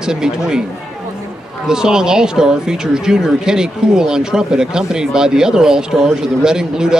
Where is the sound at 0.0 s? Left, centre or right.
Centre.